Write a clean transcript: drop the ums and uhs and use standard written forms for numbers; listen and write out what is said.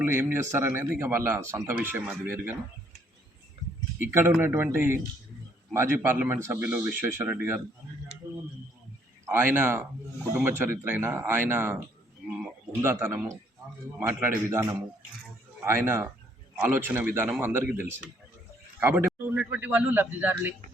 ఏం చేస్తారనేది ఇక వాళ్ళ సొంత విషయం, అది వేరుగాను. ఇక్కడ ఉన్నటువంటి మాజీ పార్లమెంట్ సభ్యులు విశ్వేశ్వరరెడ్డి గారు, ఆయన కుటుంబ చరిత్ర అయినా, ఆయన హుందాతనము, మాట్లాడే విధానము, ఆయన ఆలోచన విధానము అందరికీ తెలిసింది. కాబట్టి ఉన్నటువంటి వాళ్ళు లబ్ధిదారులే.